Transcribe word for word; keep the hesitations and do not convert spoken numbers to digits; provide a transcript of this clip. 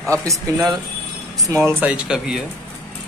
Up spinner small size का भी है।